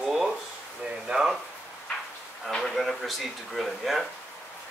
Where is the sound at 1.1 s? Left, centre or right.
Right.